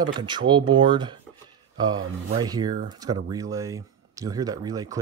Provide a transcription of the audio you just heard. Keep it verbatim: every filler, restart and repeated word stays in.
I have a control board um, right here. It's got a relay. You'll hear that relay click.